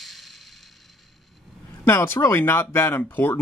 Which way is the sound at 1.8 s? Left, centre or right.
Left.